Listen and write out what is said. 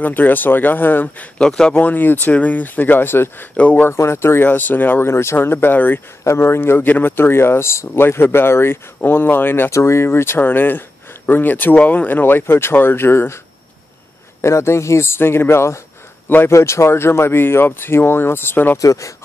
On 3S, so I got home, looked up on YouTube, and the guy said it'll work on a 3S, so now we're going to return the battery, and we're going to go get him a 3S LiPo battery online after we return it. We're going to get two of them and a LiPo charger. And I think he's thinking about LiPo charger might be up to, he only wants to spend up to